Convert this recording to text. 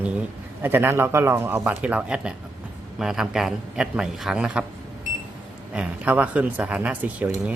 นี้หลังจากนั้นเราก็ลองเอาบัตรที่เรา add เนี่ย มาทำการ add ใหม่อีกครั้งนะครับ ถ้าว่าขึ้นสถานะสีเขียวอย่างนี้